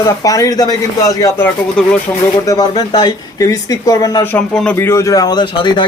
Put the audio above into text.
পানির দামে কিন্তু আজকে আপনারা কবুতরগুলো সংগ্রহ করতে পারবেন, তাই কেউ স্কিপ করবেন না, সম্পূর্ণ ভিডিও জুড়ে আমাদের সাথেই থাকবেন।